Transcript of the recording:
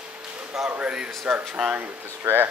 We're about ready to start trying with this draft.